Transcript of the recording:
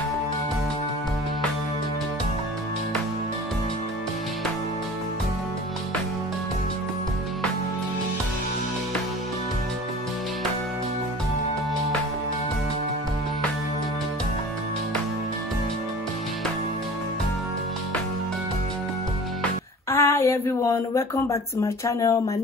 Hi everyone, welcome back to my channel. My